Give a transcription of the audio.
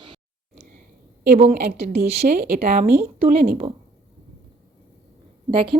এবং একটা ডিশে এটা আমি তুলে নিব। দেখেন।